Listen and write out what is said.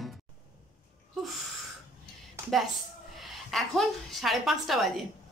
উফ, ব্যাস এখন 5:30 বাজে।